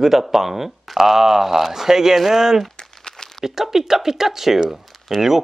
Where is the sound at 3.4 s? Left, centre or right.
Centre.